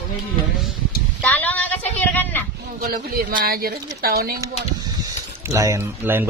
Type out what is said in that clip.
Tolong ka Sahir kan, nah. Mongko la beli majir taon yang buat. Lain, lain.